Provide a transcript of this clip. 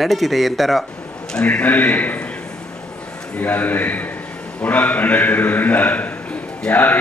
ನಡೆದಿದೆ ಎಂದರು. ಆ ನಿಟ್ಟಿನಲ್ಲಿ ಈಗಾಗಲೇ code of conduct ಇರುವುದರಿಂದ ಯಾರು.